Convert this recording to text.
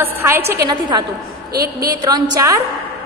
થાય છે કે નથી થતું? 1, 2, 3, 4.